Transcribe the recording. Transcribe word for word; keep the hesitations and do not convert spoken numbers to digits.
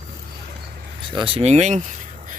So si Mingming.